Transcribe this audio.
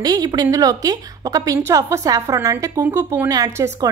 ఇప్పుడు ఇందులోకి ఒక pinch of saffron అంటే కుంకుమ పువ్వుని యాడ్ చేసుకోండి.